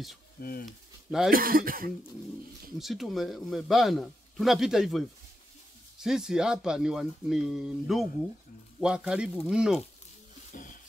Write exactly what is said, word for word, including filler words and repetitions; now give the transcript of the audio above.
Mm. Na hivi msitu ume, umebana, tunapita hivyo hivyo. Sisi hapa ni, wa, ni ndugu wa karibu mno.